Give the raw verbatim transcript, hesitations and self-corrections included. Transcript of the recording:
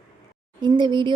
இந்த வீடியோ.